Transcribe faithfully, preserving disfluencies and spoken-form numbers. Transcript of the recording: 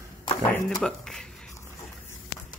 In the book.